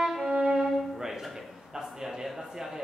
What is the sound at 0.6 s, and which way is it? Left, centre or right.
Music, centre.